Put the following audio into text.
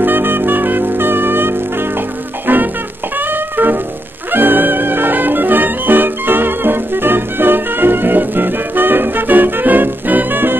(no speech)